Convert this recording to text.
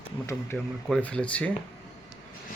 মোটামুটি আমরা করে ফেলেছি।